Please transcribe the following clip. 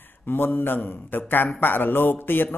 មុននឹងទៅកាន់បរលោកទៀត។